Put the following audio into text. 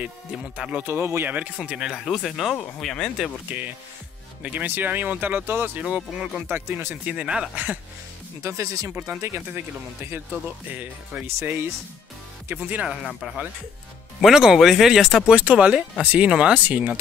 De montarlo todo voy a ver que funcionen las luces, ¿no? Obviamente, porque ¿de qué me sirve a mí montarlo todo si luego pongo el contacto y no se enciende nada? Entonces es importante que antes de que lo montéis del todo, reviséis que funcionan las lámparas, ¿vale? Bueno, como podéis ver, ya está puesto, ¿vale? Así nomás, sin